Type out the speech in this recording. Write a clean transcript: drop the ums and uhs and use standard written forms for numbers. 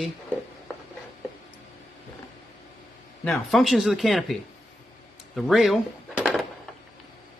Now, functions of the canopy. The rail.